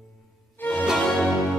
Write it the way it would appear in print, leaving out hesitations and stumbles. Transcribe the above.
(no speech)